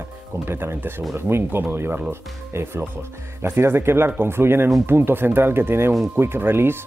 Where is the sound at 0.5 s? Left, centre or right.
Right.